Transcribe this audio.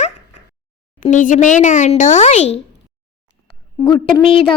నిజమేనా అండోయ్? గుట్ట మీద.